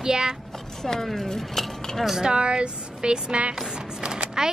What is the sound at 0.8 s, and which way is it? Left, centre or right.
Speech, centre.